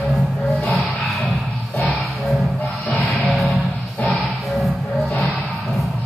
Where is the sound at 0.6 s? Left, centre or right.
Centre.